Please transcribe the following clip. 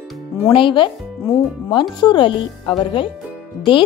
முனைவர் மு. மன்சூர் அலி அவர்கள்.